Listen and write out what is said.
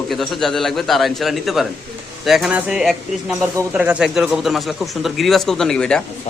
ওকে দর্শক, যাদের লাগবে তারা ইনশাআল্লাহ নিতে পারেন। তো এখানে আছে 31 নাম্বার কবুতরের কাছে একজোড়া কবুতর, মাশাআল্লাহ খুব সুন্দর গিরিবাজ কবুতর নাকি এটা?